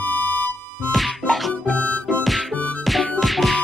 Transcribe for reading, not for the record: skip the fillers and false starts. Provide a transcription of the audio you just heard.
(no speech)